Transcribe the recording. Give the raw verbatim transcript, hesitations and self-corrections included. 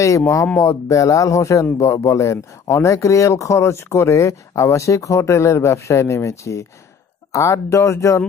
মোহাম্মদ বেলাল হোসেন বলেন, অনেক রিয়েল খরচ করে আবাসিক হোটেলের ব্যবসায় নেমেছি। আট দশ জন।